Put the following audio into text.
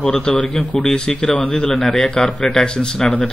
பொறுத்த வரைக்கும் கூடிய சீக்கிரம் வந்து இதில் நிறைய கார்ப்பரேட் ஆக்ஷன்ஸ் நடந்துட்டு.